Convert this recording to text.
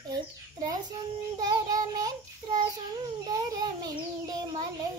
എത്ര സുന്ദരമെത്ര സുന്ദരമെന്റെ മല.